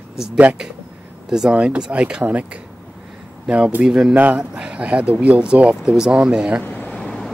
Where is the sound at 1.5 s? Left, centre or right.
Centre.